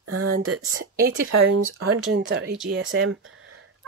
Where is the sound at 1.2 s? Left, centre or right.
Right.